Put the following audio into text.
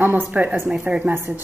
Almost put as my third message.